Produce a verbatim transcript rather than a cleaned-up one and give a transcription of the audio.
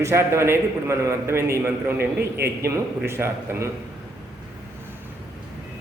పురుషార్థం అనేది ఇప్పుడు మనం అర్థమైంది ఈ మంత్రం నుండి యజ్ఞము పురుషార్థము.